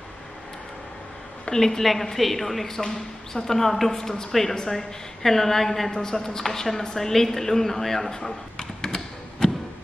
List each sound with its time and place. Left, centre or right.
1.4 s a woman's voice: centre
1.8 s a woman's voice: centre